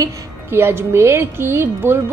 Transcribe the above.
कि अजमेर की बुलबुल।